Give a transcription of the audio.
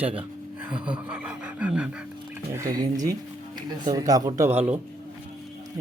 টাকা। একটা গেঞ্জি, তবে কাপড়টা ভালো।